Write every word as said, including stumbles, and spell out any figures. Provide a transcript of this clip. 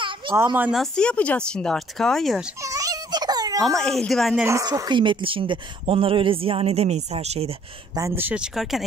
Ama nasıl yapacağız şimdi artık? Hayır. Ama eldivenlerimiz çok kıymetli şimdi. Onları öyle ziyan edemeyiz her şeyde. Ben dışarı çıkarken